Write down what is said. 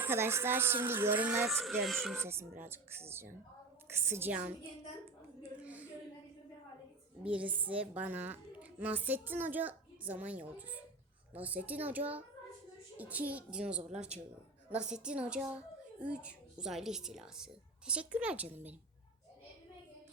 Arkadaşlar, şimdi yorumlara tıklıyorum. Şunun sesini birazcık kısacağım. Kısacağım. Birisi bana Nasrettin Hoca zaman yolcusu. Nasrettin Hoca 2 dinozorlar çağı. Nasrettin Hoca 3 uzaylı istilası. Teşekkürler canım benim.